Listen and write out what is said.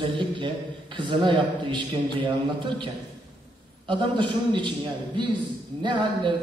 Özellikle kızına yaptığı işkenceyi anlatırken adam da şunun için, yani biz ne hallerde